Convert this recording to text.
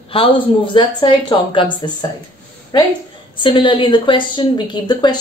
House moves that side, Tom comes this side, right? Similarly, in the question, we keep the question.